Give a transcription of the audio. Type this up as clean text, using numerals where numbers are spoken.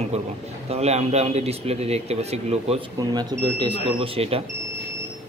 করব। তাহলে আমরা আমাদের ডিসপ্লেতে দেখতে পাচ্ছি গ্লুকোজ, কোন মেথডে টেস্ট করব সেটা।